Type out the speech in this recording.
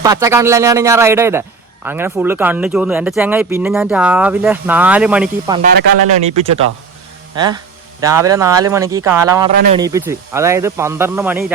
പച്ച കണ്ണിൽ തന്നെയാണ് ഞാൻ റൈഡ് ചെയ്തത്. അങ്ങനെ ഫുള്ള് കണ്ണ് ചോന്നു എന്റെ ചെങ്ങായി. പിന്നെ ഞാൻ രാവിലെ 4 മണിക്ക് ഈ പണ്ടാരക്കാലം എണീപ്പിച്ചിട്ടോ. രാവിലെ 4 മണിക്ക് ഈ കാലമാടനെ എണീപ്പിച്ച്, അതായത് 12 മണി.